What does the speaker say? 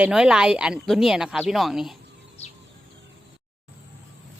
น้อยลายอันตัวเนี้ยนะคะ พี่น้องนี่